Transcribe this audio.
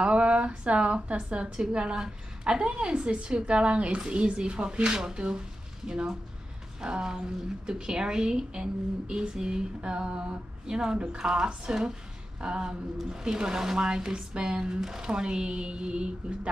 So that's a 2 gallon. I think it's a 2 gallon. It's easy for people to carry and easy, the cost too. People don't mind to spend $20.